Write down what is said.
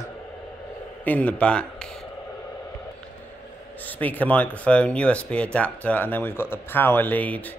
In the back, speaker microphone, USB adapter, and then we've got the power lead.